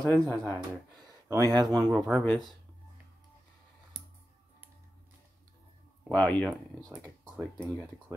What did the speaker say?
Sanitizer. It only has one real purpose. Wow, you don't. It's like a click thing you have to click.